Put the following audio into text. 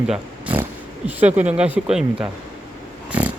식사권과 효과입니다.